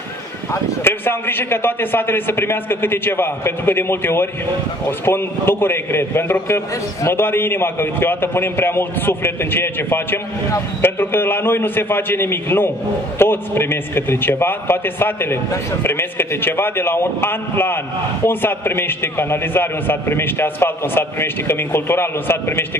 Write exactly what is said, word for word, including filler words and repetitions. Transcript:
Trebuie să am grijă ca toate satele să primească câte ceva, pentru că de multe ori, o spun nu cu regret, pentru că mă doare inima că câteodată punem prea mult suflet în ceea ce facem, pentru că la noi nu se face nimic. Nu, toți primesc câte ceva, toate satele primesc câte ceva de la un an la an. Un sat primește canalizare, un sat primește asfalt, un sat primește cămin cultural, un sat primește